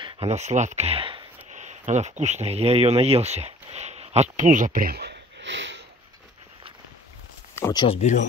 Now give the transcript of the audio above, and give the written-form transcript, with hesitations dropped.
Она сладкая. Она вкусная. Я ее наелся. От пуза прям. Вот сейчас берем.